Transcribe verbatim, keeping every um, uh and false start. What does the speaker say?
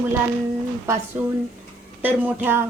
मुलांपासून तर मोठ्या.